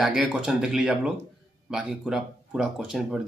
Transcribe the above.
आगे क्वेश्चन देख लीजिए आप लोग, बाकी पूरा पूरा क्वेश्चन पर।